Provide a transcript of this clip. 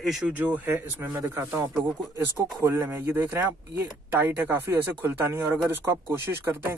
Issue जो है इसमें मैं दिखाता हूँ आप लोगों को। इसको खोलने में ये देख रहे हैं आप, ये टाइट है काफी, ऐसे खुलता नहीं है। और अगर इसको आप कोशिश करते हैं।